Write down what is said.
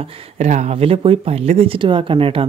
രാവിലെ പോയി പല്ല് തേച്ചിട്ട് വാ കണ്ണേട്ടാ.